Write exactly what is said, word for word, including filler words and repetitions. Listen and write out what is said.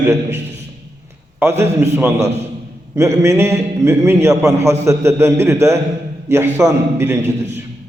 Emretmiştir. Aziz Müslümanlar, mümini mümin yapan hasletlerden biri de ihsan bilincidir.